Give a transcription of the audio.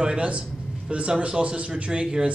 Join us for the Summer Solstice Retreat here in